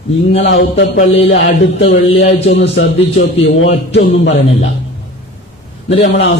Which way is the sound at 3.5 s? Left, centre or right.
Left.